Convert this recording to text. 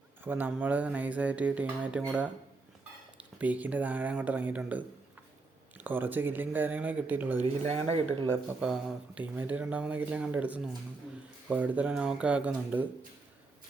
അപ്പോൾ നമ്മൾ നൈസായിട്ട് ടീമേറ്റും കൂടെ പീക്കിന്റെ താഴെ അങ്ങോട്ട് ഇറങ്ങിയിട്ടുണ്ട്. കുറച്ച് കില്ലും കാര്യങ്ങളൊക്കെ കിട്ടിയിട്ടുള്ളൂ, ഒരു കില്ലെങ്ങാണ്ടേ കിട്ടിയിട്ടുള്ളൂ. അപ്പോൾ ടീമേറ്റ് രണ്ടാമത്തെ കില്ലെങ്ങാണ്ട് എടുത്തെന്ന് തോന്നുന്നു. അപ്പോൾ അടുത്തൊരു നോക്കാക്കുന്നുണ്ട്.